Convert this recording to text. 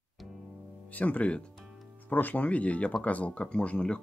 Всем привет! В прошлом видео я показывал, как можно легко